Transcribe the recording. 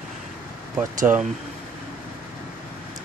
But